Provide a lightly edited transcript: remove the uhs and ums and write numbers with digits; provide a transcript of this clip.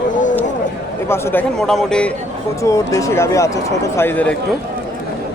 এ পাশে দেখেন মোটামুটি প্রচুর দেশি গাভী আছে, ছোট সাইজের একটু।